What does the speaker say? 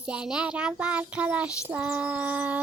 Merhaba arkadaşlar.